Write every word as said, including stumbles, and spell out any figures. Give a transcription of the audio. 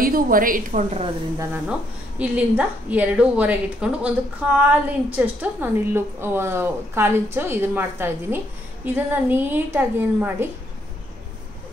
ಐದೂವರೆ ಇಟ್ಕೊಂಡಿರೋದ್ರಿಂದ ನಾನು ಇಲ್ಲಿಂದ ಎರಡೂವರೆಗೆ ಇಟ್ಕೊಂಡು ಒಂದು ಕಾಲು ಇಂಚಷ್ಟು ನಾನು ಇಲ್ಲೂ ಕಾಲು ಇಂಚು ಇದನ್ನು ಮಾಡ್ತಾ ಇದ್ದೀನಿ. ಇದನ್ನು ನೀಟಾಗಿ ಏನು ಮಾಡಿ.